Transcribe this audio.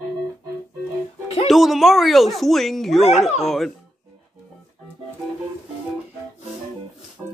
Okay. Do the Mario swing your arm.